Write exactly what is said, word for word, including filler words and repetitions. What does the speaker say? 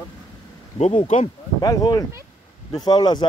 Bubu, komm, Ball holen. Du fauler Sack.